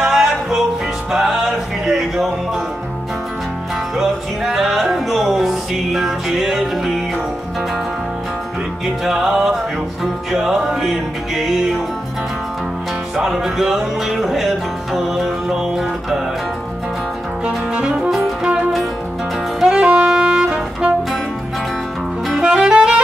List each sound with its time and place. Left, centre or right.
0.0 s music: centre
3.9 s music: centre
8.8 s music: centre
13.1 s music: centre
17.7 s music: centre
19.7 s saxophone: centre
22.3 s saxophone: centre